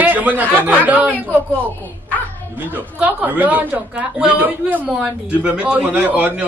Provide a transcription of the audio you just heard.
Chiemo nyaka nene. Donjo. Koko. Iwinjo? Koko Iwinjo? donjo ka. We Iwinjo? oywe mondi. Timbe mitimo na e odni.